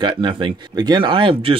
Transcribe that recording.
Got nothing. Again, I am just